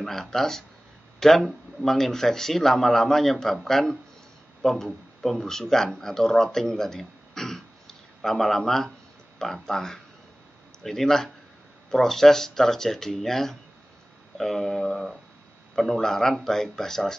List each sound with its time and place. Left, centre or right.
0.0 s speech: centre